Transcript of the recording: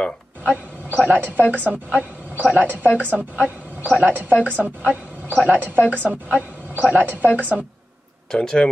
I'd quite like to focus on. I'd quite like to focus on. I'd quite like to focus on. I'd quite like to focus on. I'd quite like to focus on. 전체.